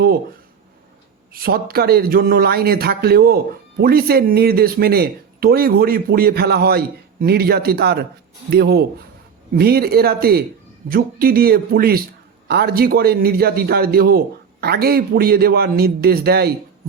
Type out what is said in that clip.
সৎকারের জন্য লাইনে থাকলেও পুলিশের নির্দেশ মেনে তড়িঘড়ি পুড়িয়ে ফেলা হয় নির্যাতিতার দেহ। ভিড় এড়াতে যুক্তি দিয়ে পুলিশ আরজি করে নির্যাতিতার দেহ আগেই পুড়িয়ে দেওয়ার নির্দেশ দেয়।